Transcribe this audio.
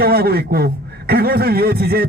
하고 있고 그것을 위해.